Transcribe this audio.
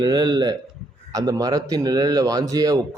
நிழல்ல, அந்த மரத்தின் நிழல்ல வாஞ்சையா.